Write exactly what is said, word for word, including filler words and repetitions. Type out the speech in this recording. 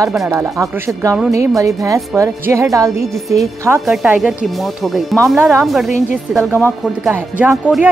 बना डाला। आक्रोशित ग्रामीणों ने मरे भैंस पर जहर डाल दी, जिसे खाकर टाइगर की मौत हो गई। मामला रामगढ़ रेंज सलगमा खुर्द का है, जहां कोरिया।